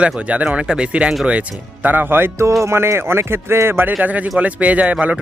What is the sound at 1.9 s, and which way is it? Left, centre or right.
Speech, right.